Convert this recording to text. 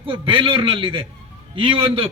ಬೇಲೂರಿನಲ್ಲಿದೆ. ಈ ಒಂದು.